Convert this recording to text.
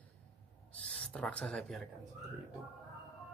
Terpaksa saya biarkan seperti itu.